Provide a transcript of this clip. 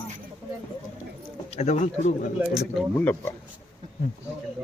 అది ఎవరు చూడు. ఉండబ్బా.